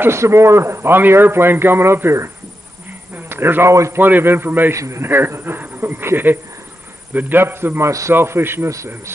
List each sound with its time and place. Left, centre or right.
0.0 s a man's voice: right
3.2 s a sound: right
3.6 s a man's voice: right
4.0 s speech: right
4.7 s speech: right
5.0 s speech: right
8.6 s speech: right